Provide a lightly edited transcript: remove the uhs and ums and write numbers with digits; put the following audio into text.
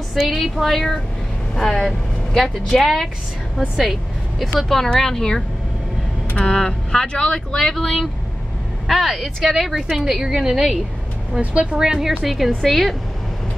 CD player, got the jacks. Let's see, you flip on around here. Hydraulic leveling. It's got everything that you're gonna need. Let's flip around here so you can see it.